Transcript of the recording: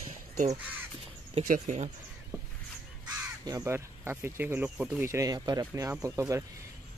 तो देख सकते हैं आप यहाँ पर काफ़ी अच्छे लोग फोटो खींच रहे हैं यहाँ पर अपने आप को।